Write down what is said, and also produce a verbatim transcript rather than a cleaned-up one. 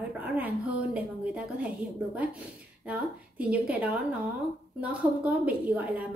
Rõ ràng hơn để mà người ta có thể hiểu được á. Đó, thì những cái đó nó nó không có bị gọi là.